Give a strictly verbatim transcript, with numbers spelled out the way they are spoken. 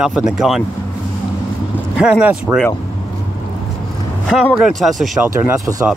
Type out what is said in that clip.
Enough in the gun. And that's real. We're gonna test the shelter, and that's what's up.